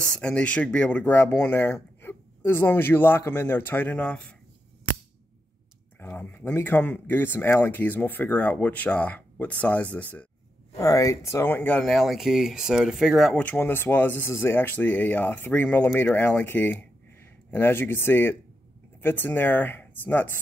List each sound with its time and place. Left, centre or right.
0.1 s speech: centre
4.1 s speech: centre
5.9 s speech: left
10.8 s speech: left
11.4 s speech: left
11.8 s speech: centre
13.4 s speech: left
13.7 s speech: left
14.2 s speech: left